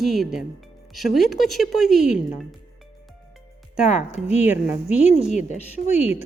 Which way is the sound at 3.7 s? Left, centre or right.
Centre.